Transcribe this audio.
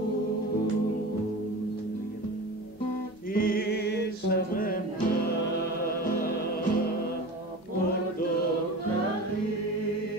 Είσαι μένα πορτοκαλί.